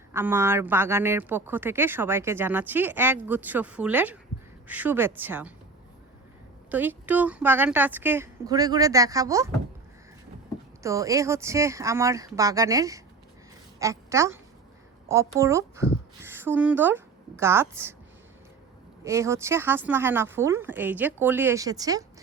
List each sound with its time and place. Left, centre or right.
0.1 s a woman's voice: centre
6.7 s a woman's voice: centre
10.8 s a woman's voice: centre
19.0 s a woman's voice: centre